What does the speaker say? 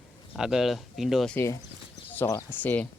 આગળ ભીંડો છે, સોળા છે.